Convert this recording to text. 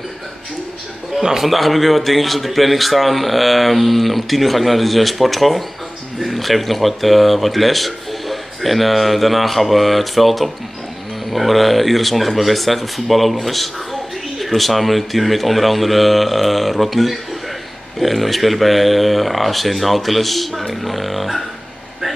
Nou, vandaag heb ik weer wat dingetjes op de planning staan. Om 10 uur ga ik naar de sportschool. Dan geef ik nog wat les. En daarna gaan we het veld op. We worden iedere zondag hebben we een wedstrijd, we voetballen ook nog eens. Ik speel samen in het team met onder andere Rodney. En we spelen bij AFC Nautilus. En,